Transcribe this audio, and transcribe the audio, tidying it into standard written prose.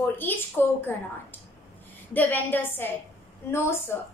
For each coconut. The vendor said, "No, sir.